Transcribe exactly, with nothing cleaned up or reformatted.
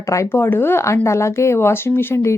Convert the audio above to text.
Tripod and అలాగే washing machine.